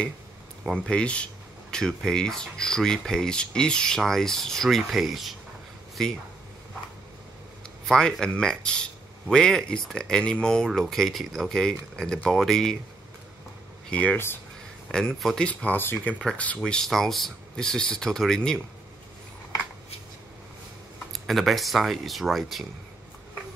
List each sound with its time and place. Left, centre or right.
0.7 s speech: centre
7.8 s speech: centre
13.8 s speech: centre
14.1 s speech: left
15.1 s speech: centre
15.4 s speech: centre
16.5 s speech: centre
21.1 s speech: centre